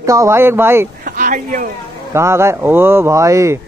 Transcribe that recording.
कहाँ भाई, एक भाई कहाँ गए? ओ भाई।